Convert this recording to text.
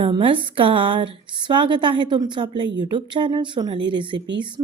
नमस्कार, स्वागत आहे तुमचं आपल्या YouTube channel Sonali recipes.